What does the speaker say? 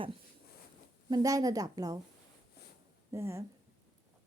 มันได้ระดับเรา นะคะ